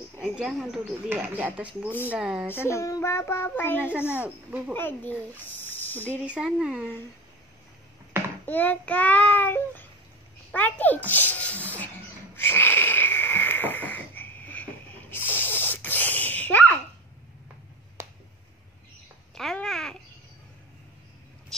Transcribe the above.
Jangan duduk di atas bunda. Sana, sana, sana, bubuk. Berdiri sana. Ya kan. Mati. Jangan.